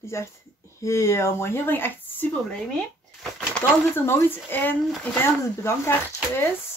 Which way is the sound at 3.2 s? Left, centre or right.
Centre.